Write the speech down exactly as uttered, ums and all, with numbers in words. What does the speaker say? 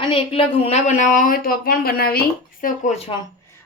અને એકલા ઘઉંના બનાવવા હોય તો પણ બનાવી શકો છો.